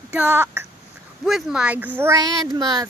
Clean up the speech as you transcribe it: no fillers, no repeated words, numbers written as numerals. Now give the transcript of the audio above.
Dock with my grandmother.